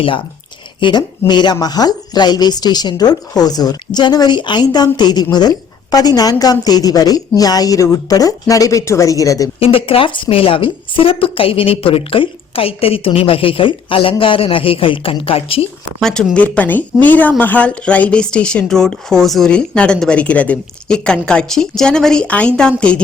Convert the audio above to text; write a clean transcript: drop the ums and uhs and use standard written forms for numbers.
இடம் Meera Mahal, railway station road, Hosur. ஜனவரி 5ஆம் தேதி முதல் 14ஆம் தேதி வரை ஞாயிறு உட்பட நடைபெற்று வருகிறது. இந்த கிராஃப்ட்ஸ் மேளாவில் சிறப்பு கைவினைப் பொருட்கள், கைத்தறி துணி வகைகள், அலங்கார நகைகள் கண்காட்சி மற்றும் விற்பனை Meera Mahal, railway station road, ஹோசூரில் நடந்து வருகிறது. இக்கண்காட்சி ஜனவரி 5ஆம் தேதி.